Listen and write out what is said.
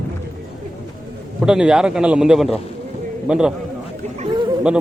ಪುಟ್ಟ, ನೀವು ಯಾರು ಕಾಣಲ್ಲ, ಮುಂದೆ ಬನ್ರ, ಬನ್ರ, ಬನ್ರ.